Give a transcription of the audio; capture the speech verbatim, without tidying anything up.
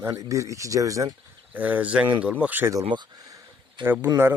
Yani bir iki cevizden e, zengin de olmak, şey de olmak. E, bunların.